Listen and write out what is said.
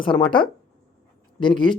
అనమాట. దీనికి ఈస్ట్.